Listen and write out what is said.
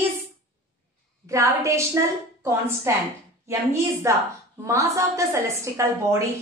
Is gravitational constant. M is the mass of the celestial body.